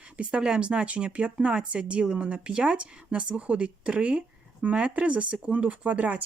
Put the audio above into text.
Підставляємо значення 15, ділимо на 5, у нас виходить 3 метри за секунду в квадраті.